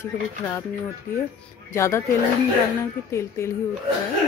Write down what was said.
कभी ख़राब नहीं होती है। ज़्यादा तेल भी नहीं डालना है कि तेल तेल ही होता है।